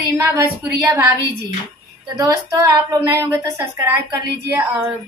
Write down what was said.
रीमा भोजपुरिया भाभी जी। तो दोस्तों आप लोग नए होंगे तो सब्सक्राइब कर लीजिए और।